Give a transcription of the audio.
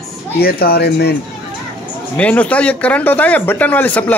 ये तार है मेन। मेन उस्ताद ये करंट होता है या बटन वाली सप्लाई?